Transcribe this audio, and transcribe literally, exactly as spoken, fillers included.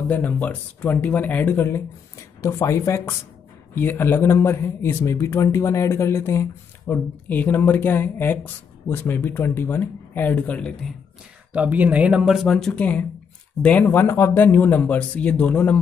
The numbers twenty one add कर लें तो फाइव एक्स ये अलग नंबर है, इसमें भी twenty one add कर लेते हैं, और एक नंबर क्या है एक्स, उसमें भी twenty one add कर लेते हैं। तो अब ये नए नंबर्स बन चुके हैं। Then one of the new numbers, ये दोनों नंबर।